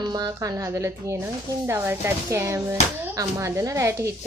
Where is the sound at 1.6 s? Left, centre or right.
Right.